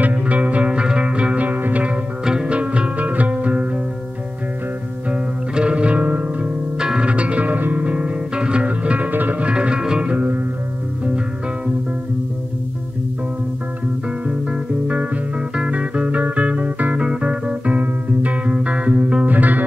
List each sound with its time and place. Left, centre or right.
0.0 s music: right
2.2 s music: centre
5.1 s music: right
6.8 s music: centre; by 7.8 s right
7.8 s music: right
9.5 s music: right
14.2 s music: right